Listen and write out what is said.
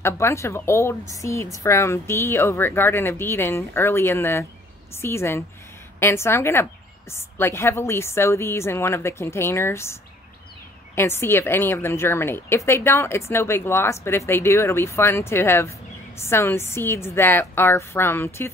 A bunch of old seeds from Dee over at Garden of Deeden early in the season. And so I'm gonna like heavily sow these in one of the containers and see if any of them germinate. If they don't, it's no big loss, but if they do, it'll be fun to have sown seeds that are from